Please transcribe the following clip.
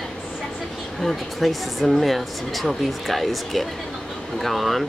The place is a mess until these guys get gone.